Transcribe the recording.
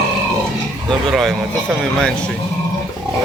Забираємо. Це найменший.